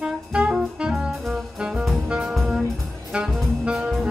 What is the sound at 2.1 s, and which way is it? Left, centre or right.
Jazz, centre.